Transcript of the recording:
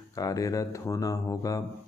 कार्यरत होना होगा।